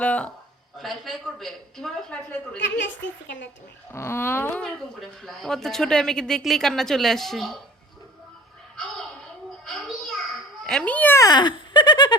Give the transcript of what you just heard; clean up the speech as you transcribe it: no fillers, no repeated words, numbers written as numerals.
Fly fly করবে, কিভাবে fly fly করবে? কান্না আসতেছে কেন তোমার? এরকম করে ফ্লাই। আমার তো ছোট আমিকে দেখলেই কান্না চলে আসে। আমিয়া।